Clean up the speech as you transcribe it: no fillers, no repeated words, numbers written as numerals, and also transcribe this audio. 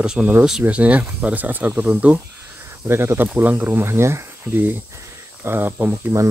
Terus-menerus biasanya pada saat-saat tertentu mereka tetap pulang ke rumahnya di pemukiman.